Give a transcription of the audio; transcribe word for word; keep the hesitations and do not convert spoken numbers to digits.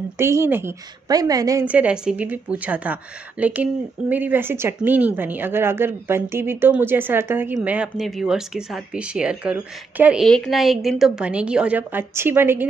बनती ही नहीं। भाई मैंने इनसे रेसिपी भी पूछा था, लेकिन मेरी वैसे चटनी नहीं बनी। अगर अगर बनती भी तो मुझे ऐसा लगता था कि मैं अपने व्यूअर्स के साथ भी शेयर करूं कि यार एक ना एक दिन तो बनेगी और जब अच्छी बनेगी।